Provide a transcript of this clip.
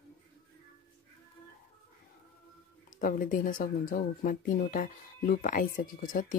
तपाईले देख्न सक्नुहुन्छ हुकमा तीनवटा लुप आइसकेको छ।